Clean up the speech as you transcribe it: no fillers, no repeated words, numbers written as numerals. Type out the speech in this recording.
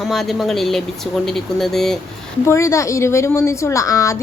മാധ്യമങ്ങളിൽ ലഭിച്ചുകൊണ്ടിരിക്കുന്നത്. ഇപ്പോഴിതാ ഇരുവരും ഒന്നിച്ചുള്ള ആദ്യ